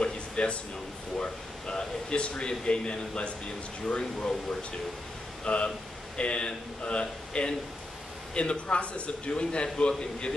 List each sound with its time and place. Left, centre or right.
0.0 s a sound: left
1.1 s speech: left
5.4 s speech: left